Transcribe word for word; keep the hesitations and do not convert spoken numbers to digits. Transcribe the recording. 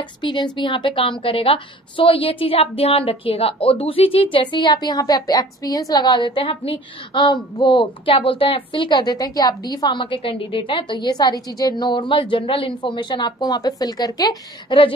Experience भी यहाँ पे काम करेगा। सो ये चीज आप ध्यान रखिएगा। और दूसरी चीज, जैसे ही आप यहाँ पे एक्सपीरियंस लगा देते हैं अपनी आ, वो क्या बोलते हैं, फिल कर देते हैं कि आप डी फार्मा के कैंडिडेट हैं, तो ये सारी चीजें normal general information आपको वहां पे फिल करके।